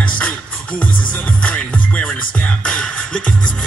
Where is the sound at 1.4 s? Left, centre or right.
Centre.